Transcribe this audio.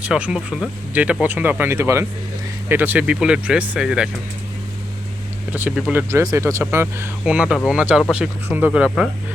অসম্ভব সুন্দর, যেটা পছন্দ আপনারা নিতে পারেন। এটা হচ্ছে বিপুলের ড্রেস, এই যে দেখেন, এটা হচ্ছে বিপুলের ড্রেস। এটা হচ্ছে আপনার ওনাটা হবে, ওনার চারপাশে খুব সুন্দর করে আপনার।